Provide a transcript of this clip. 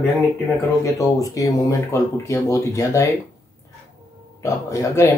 Bank Nifty में करोगे तो उसकी movement call put किया बहुत ही ज़्यादा है। तो आप अगर